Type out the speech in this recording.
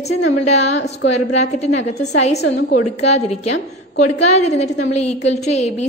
നമ്മളുടെ ആ square ബ്രാക്കറ്റിനകത്ത് size ഒന്നും കൊടുക്കാതിരിക്കാം. കൊടുക്കാതിരുന്നിട്ട് നമ്മൾ equal to AB.